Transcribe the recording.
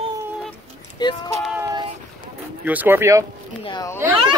It's cold. You a Scorpio? No.